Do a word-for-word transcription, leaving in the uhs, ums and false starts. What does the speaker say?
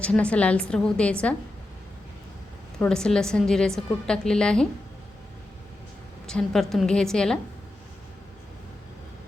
छान असा लालसर होऊ द्यायचा. थोडंसं लसण जिऱ्याचं कूट टाकलेलं आहे. छान परतून घ्यायचं याला.